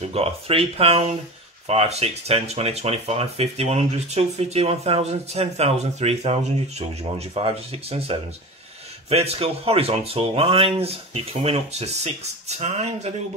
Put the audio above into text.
We've got a £3, 5, 6, 10, 20, 25, 50, 100, 250, 1,000, 10,000, 3,000, your 2s, your 1s, your 5s, your 6 and 7s. Vertical, horizontal lines. You can win up to 6 times, I do